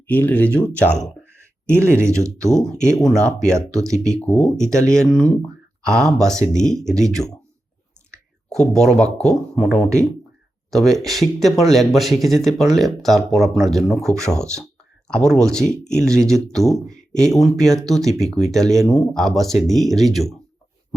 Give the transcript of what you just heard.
ইল রিজু চাল। Il risotto è una piatto tipico italiano a base di riso. খুব বড় বাক্য মোটামুটি, তবে শিখতে পারলে, একবার শিখে যেতে পারলে তারপর আপনার জন্য খুব সহজ। আবার বলছি, il risotto è un piatto tipico italiano a base di riso।